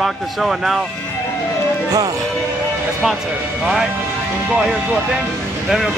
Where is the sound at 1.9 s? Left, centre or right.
Right.